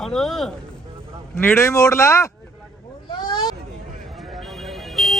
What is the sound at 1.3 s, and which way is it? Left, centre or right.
Speech, centre.